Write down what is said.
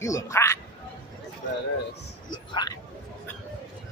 You look hot. Badass. You look hot.